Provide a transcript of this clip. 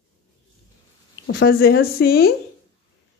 Vou fazer assim.